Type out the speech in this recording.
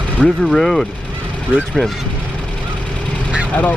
River Road, Richmond. Adult